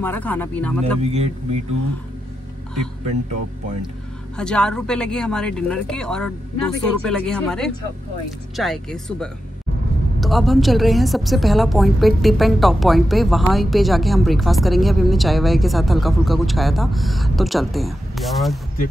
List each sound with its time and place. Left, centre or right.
0.0 s a woman's voice: centre
1.1 s speech: centre
4.4 s a woman's voice: centre